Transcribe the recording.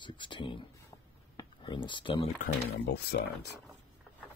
16. Right in the stem of the crane on both sides.